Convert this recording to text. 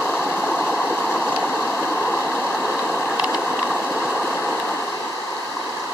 (no speech)